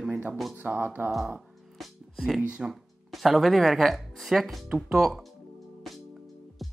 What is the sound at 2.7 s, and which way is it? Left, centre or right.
Speech, centre.